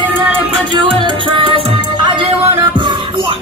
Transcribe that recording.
Let it put you in a trance. I just wanna.